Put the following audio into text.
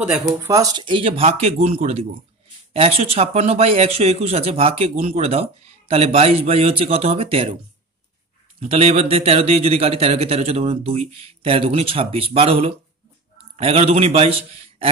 দেখো ফার্স্ট এই যে ভাগকে গুণ করে দিব, 156 বাই 121 আছে, ভাগকে গুণ করে দাও, তাহলে 22 বাই হচ্ছে কত হবে 13। তাহলে এবার 13 দিয়ে যদি কাটি, 13কে 13 14 2, 13 দুগুনি 26, 12 হলো, 11 দুগুনি 22।